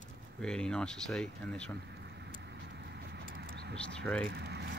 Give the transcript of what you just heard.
Really nice to see. And this one, there's three.